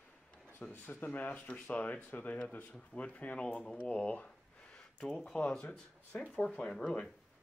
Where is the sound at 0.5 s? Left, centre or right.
Left.